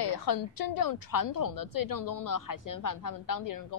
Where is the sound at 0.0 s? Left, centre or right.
Left.